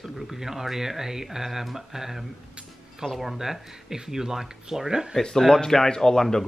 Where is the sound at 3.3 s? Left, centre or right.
Centre.